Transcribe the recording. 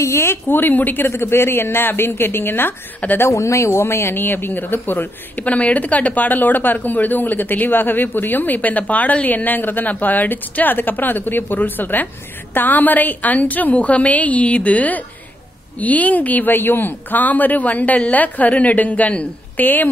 கூறி முடிக்கிறதுக்கு பேரு என்ன அப்படின்னு கேட்டீங்கன்னா அதான் உண்மை ஓமை அணி அப்படிங்கிறது பொருள். இப்ப நம்ம எடுத்துக்காட்டு பாடலோட பார்க்கும் பொழுது உங்களுக்கு தெளிவாகவே புரியும். இப்ப இந்த பாடல் என்னங்கிறத நான் படிச்சுட்டு அதுக்கப்புறம் அதுக்குரிய பொருள் சொல்றேன். தாமரை அன்று முகமே ஈது ஈங்கிவையும் காமரு வண்டல்ல கருநெடுங்கண் தே.